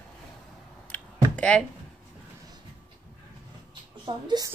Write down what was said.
Okay. So I'm just